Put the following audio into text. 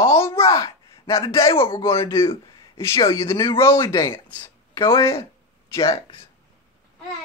All right. Now today what we're going to do is show you the new Roly dance. Go ahead, Jax.